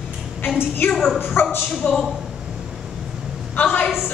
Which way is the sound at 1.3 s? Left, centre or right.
Left.